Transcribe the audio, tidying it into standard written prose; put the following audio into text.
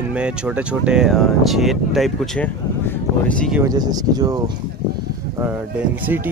इनमें छोटे छोटे छेद टाइप कुछ है और इसी की वजह से इसकी जो डेंसिटी।